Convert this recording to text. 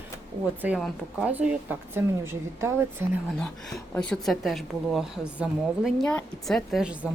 О, це я вам показую. Так, це мені вже віддали, це не воно. Ось оце теж було замовлення, і це теж замовлення.